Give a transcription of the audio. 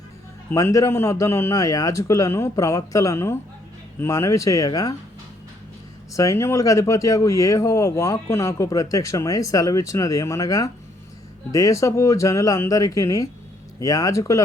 మందిరమునొద్దనున్న యాజకులను ప్రవక్తలను మనవి చేయగా, సైన్యములకు అధిపతియగు యెహోవా వాక్కు నాకు ప్రత్యక్షమై సెలవిచ్చినది ఏమనగా, దేశపు జనులందరికీ యాజకులకు.